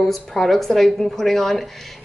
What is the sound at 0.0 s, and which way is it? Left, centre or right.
A woman's voice, centre.